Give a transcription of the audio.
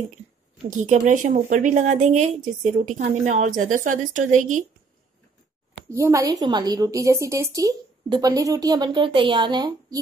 घी का ब्रश हम ऊपर भी लगा देंगे, जिससे रोटी खाने में और ज़्यादा स्वादिष्ट हो जाएगी। ये हमारी रुमाली रोटी जैसी टेस्टी दुपल्ली रोटियां बनकर तैयार हैं। ये।